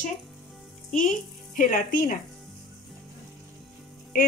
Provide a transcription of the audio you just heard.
Y gelatina.